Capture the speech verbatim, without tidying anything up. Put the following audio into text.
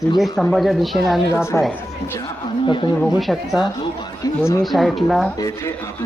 विजयस्तंभाच्या दिशेने आम्ही जात आहे. तर तुम्ही बघू शकता, दोन्ही साईडला.